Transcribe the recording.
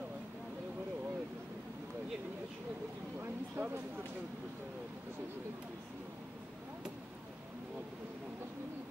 Они сказали.